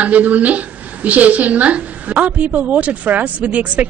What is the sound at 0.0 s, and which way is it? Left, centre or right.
Speech, right.